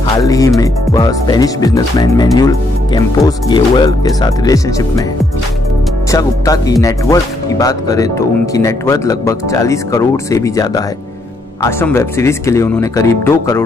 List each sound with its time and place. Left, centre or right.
0.0 s speech: centre
6.1 s speech: centre